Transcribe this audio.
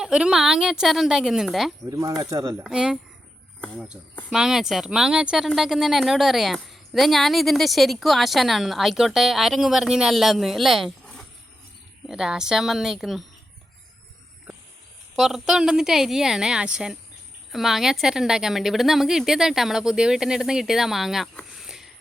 ഒരു മാങ്ങ അച്ചാർ ഉണ്ടാക്കുന്നുണ്ടേ. ഒരു മാങ്ങ അച്ചാറല്ല. ഏ? മാങ്ങ അച്ചാർ. മാങ്ങ അച്ചാർ. മാങ്ങ അച്ചാർ ഉണ്ടാക്കുന്നതിന് എന്നോട് പറയാം, ഇത് ഞാൻ ഇതിന്റെ ശരിക്കും ആശാനാണെന്ന്. ആയിക്കോട്ടെ, ആരെങ്കിലും പറഞ്ഞില്ലല്ലെന്ന് അല്ലേ? ഒരാശാൻ വന്നേക്കുന്നു. പുറത്ത് കൊണ്ടുവന്നിട്ട് അരിയാണ് ആശാൻ മാങ്ങ അച്ചാർ ഉണ്ടാക്കാൻ വേണ്ടി. ഇവിടുന്ന് നമുക്ക് കിട്ടിയതാട്ടോ, നമ്മളെ പുതിയ വീട്ടിന്റെ അടുത്ത് കിട്ടിയതാ മാങ്ങ.